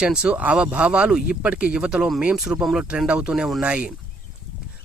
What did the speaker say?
హావభావాలు ఇప్పటికీ యువతలో మీమ్స్ రూపంలో ట్రెండ్ అవుతూనే ఉన్నాయి.